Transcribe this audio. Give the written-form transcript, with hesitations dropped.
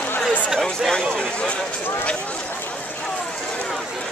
I was going to.